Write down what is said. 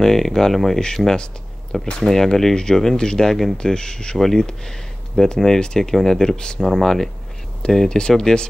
Jinai galima išmest. Ta prasme, ją gali išdžiovint, išdegint, išvalyt, bet jinai vis tiek jau nedirbs normaliai. Tai tiesiog dėsim.